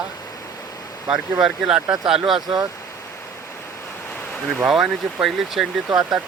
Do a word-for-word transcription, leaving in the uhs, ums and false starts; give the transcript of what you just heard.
बारकी बारकी लाटा चालू असत आणि भवानीची पहिली शेंडी तो आता.